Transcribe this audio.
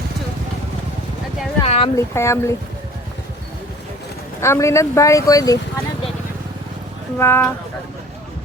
અત્યારે આમલી ખાય, આમલી. આમલી નથી ભાળી કોઈ દી. વાહ.